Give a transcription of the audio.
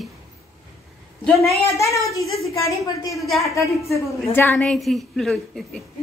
जो नहीं आता है ना वो चीजें सिखानी पड़ती है तुझे। आटा ठीक से गूंदना। जाना ही थी।